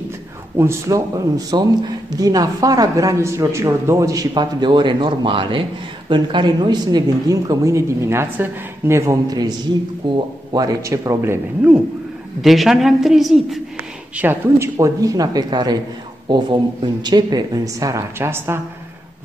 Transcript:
Un somn din afara granițelor celor 24 de ore normale, în care noi să ne gândim că mâine dimineață ne vom trezi cu oarece probleme. Nu! Deja ne-am trezit. Și atunci odihna pe care o vom începe în seara aceasta.